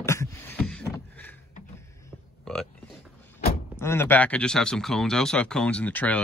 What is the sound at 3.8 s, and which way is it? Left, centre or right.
Speech, centre.